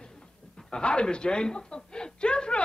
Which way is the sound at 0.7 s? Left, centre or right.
Left.